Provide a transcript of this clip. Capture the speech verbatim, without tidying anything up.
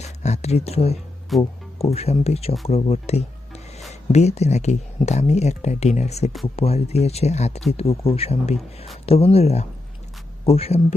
আদৃত রয় ও কৌশাম্বী চক্রবর্তী। বিয়েতে নাকি দামি একটা ডিনার সেট উপহার দিয়েছে আদৃত ও কৌশাম্বী। তো বন্ধুরা, কৌশাম্বী।